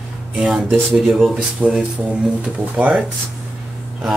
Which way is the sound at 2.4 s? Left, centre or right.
Centre.